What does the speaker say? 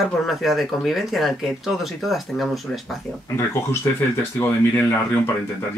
Por una ciudad de convivencia en la que todos y todas tengamos un espacio. Recoge usted el testigo de Miren Larrión para intentar